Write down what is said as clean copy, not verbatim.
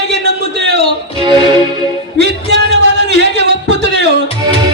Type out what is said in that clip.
ಹೇಗೆ ನಂಬುತ್ತೆಯೋ, ವಿಜ್ಞಾನವಾದನ್ನು ಹೇಗೆ ಒಪ್ಪುತ್ತದೆಯೋ.